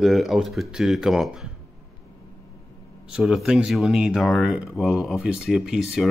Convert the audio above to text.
The output to come up. So the things you will need are, well, obviously a PC or